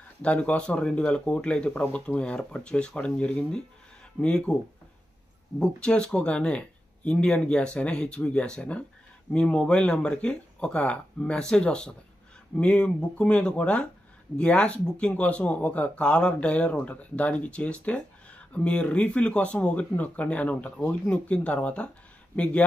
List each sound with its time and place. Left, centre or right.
0.2 s speech: centre
5.6 s speech: centre